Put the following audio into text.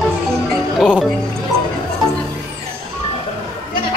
오.